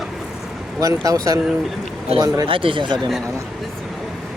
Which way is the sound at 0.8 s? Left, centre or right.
Right.